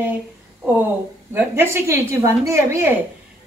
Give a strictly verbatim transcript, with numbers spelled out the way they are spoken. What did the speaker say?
اوہ دیسی گھی چ بندی ہے وی ایہہ۔